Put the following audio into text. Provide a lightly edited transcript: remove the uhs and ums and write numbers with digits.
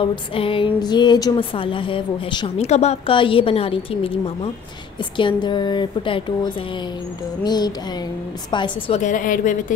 And ये जो मसाला है वो है शामी कबाब का, ये बना रही थी मेरी मामा। इसके अंदर potatoes and meat and spices वगैरह ऐड हुए हुए थे।